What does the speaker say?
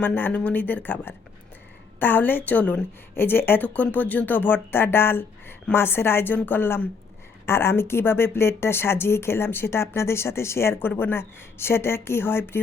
আমার নানুমণিদের খাবার। তাহলে চলুন, এই যে এতক্ষণ পর্যন্ত ভর্তা, ডাল, মাছের আয়োজন করলাম, আর আমি কিভাবে প্লেটটা সাজিয়ে খেলাম সেটা আপনাদের সাথে শেয়ার করব না, সেটা কি হয় প্রিয়?